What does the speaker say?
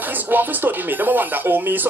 Is want to study me. Them wonder, oh me so.